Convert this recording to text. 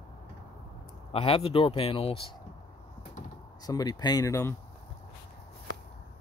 I have the door panels. Somebody painted them.